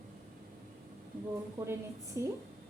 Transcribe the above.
গোল করে নিচ্ছি।